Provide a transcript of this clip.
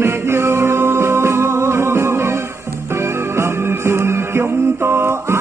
的药，甘阵强渡。